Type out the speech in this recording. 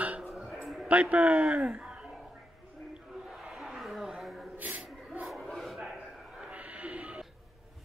Piper!